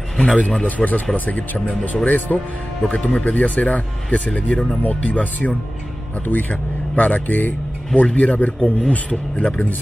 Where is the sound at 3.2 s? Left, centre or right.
Left.